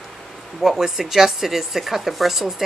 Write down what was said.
What was suggested is to cut the bristles